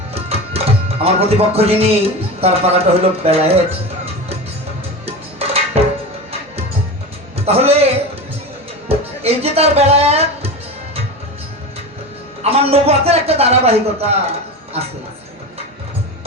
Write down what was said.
আমার প্রতিপক্ষ যিনি, তার পালাটা হইল বেলায়েত। তাহলে এই যে তার বেলায়েত, আমার নবুয়তের একটা ধারাবাহিকতা আছে।